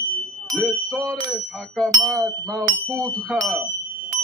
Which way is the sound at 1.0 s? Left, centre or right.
Centre.